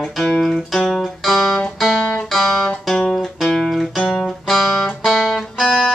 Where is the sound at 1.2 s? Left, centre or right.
Centre.